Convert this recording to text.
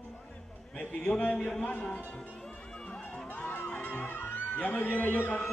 Me pidió una de mi hermana. Ya me viera yo cantando.